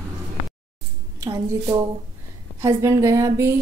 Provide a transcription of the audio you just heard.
हाँ जी, तो हस्बैंड गए हैं अभी।